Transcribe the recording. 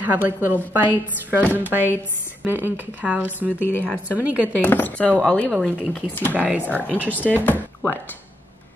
Have like little bites, frozen bites, mint and cacao smoothie. They have so many good things. So I'll leave a link in case you guys are interested. What?